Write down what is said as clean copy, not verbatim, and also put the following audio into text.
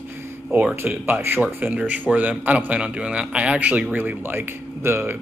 or to buy short fenders for them. I don't plan on doing that. I actually really like the